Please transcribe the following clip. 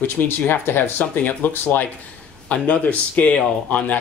Which means you have to have something that looks like another scale on that.